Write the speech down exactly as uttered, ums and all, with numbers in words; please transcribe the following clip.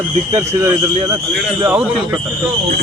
ಧಿಕ್ಕರಿಸಿದ್ದಾರೆ ಇದರಲ್ಲಿ ಎಲ್ಲ ಅವ್ರು ತಿಳ್ಕೊತಾರೆ.